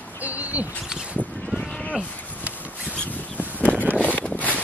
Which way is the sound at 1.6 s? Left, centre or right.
Centre.